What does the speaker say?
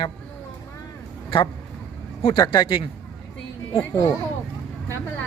ครับ นัวมาก ครับ พูดจากใจจริง จริง โอ้โห ไม่โกหกน้ำปลาร้า